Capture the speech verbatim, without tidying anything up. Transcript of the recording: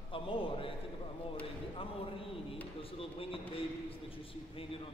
Amore, I think of Amore, the Amorini, those little winged babies that you see painted on.